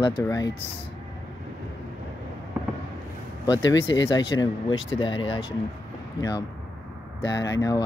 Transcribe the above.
Left or right. But the reason is I shouldn't wish to that. I shouldn't, you know, that I know.